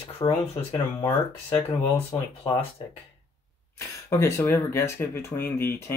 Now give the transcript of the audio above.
Chrome, so it's going to mark. Second of all, it's only plastic. Okay, so we have our gasket between the tank.